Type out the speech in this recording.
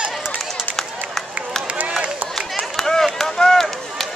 Come back.